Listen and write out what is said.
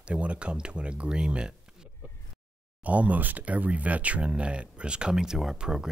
They want to come to an agreement. Almost every veteran that is coming through our program